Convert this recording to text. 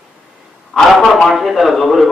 আরাফার মাঠে তারা জোহর।